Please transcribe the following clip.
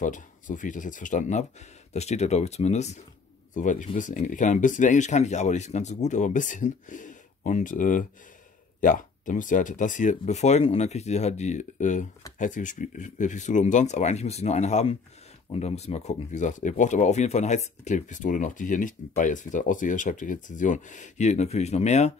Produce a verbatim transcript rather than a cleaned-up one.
So wie ich das jetzt verstanden habe. Das steht da, glaube ich, zumindest. Soweit ich ein bisschen Englisch, ich kann ein bisschen Englisch kann ich aber nicht ganz so gut, aber ein bisschen. Und äh, ja, dann müsst ihr halt das hier befolgen und dann kriegt ihr halt die äh, Heißklebepistole umsonst. Aber eigentlich müsst ihr nur eine haben. Und da müsst ihr mal gucken. Wie gesagt, ihr braucht aber auf jeden Fall eine Heißklebepistole noch, die hier nicht bei ist. Wie gesagt, außer ihr schreibt die Rezension. Hier natürlich noch mehr.